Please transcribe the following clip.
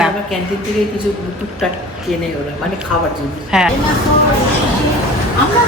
আমরা ক্যান্টিন থেকে কিছু টুকটাক কেনে ওরা, মানে খাবার জিনিস। হ্যাঁ। আমরা।